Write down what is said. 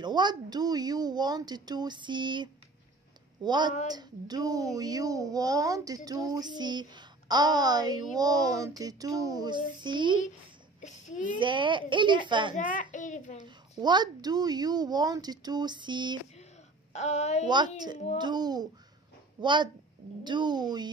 What do you want to see? What do you want to see? I want to see the elephant. The elephant. What do you want to see? What do